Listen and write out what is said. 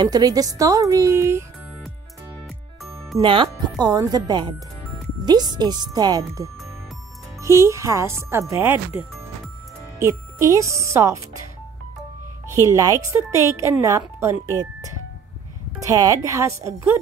To read the story. Nap on the bed. This is Ted. He has a bed. It is soft. He likes to take a nap on it. Ted has a good